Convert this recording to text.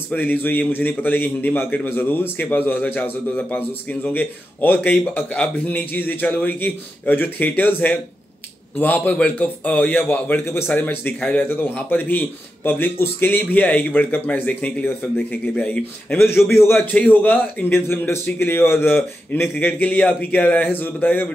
पर रिलीज हुई है मुझे नहीं पता, लेकिन हिंदी मार्केट में ज़रूर इसके पास 2400 2500 स्क्रीन होंगे। और कई अब नई चीज़ ये चालू हुई कि जो थिएटर्स है वहाँ पर वर्ल्ड कप या वर्ल्ड कप के सारे मैच दिखाए जाते हैं, तो वहाँ पर भी पब्लिक उसके लिए भी आएगी, world cup match देखने के लिए और फिल्म देखने के लिए भी आएगी। एनीवेज जो भी होगा अच्छा ही होगा Indian film industry के लिए और इंडियन क्रिकेट के लिए। आपकी क्या राय है जरूर बताइएगा।